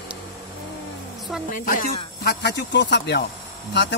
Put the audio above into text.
它就 close up 了，它的。